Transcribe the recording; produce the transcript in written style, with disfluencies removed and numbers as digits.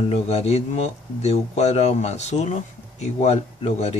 Logaritmo de u cuadrado más 1 igual logaritmo.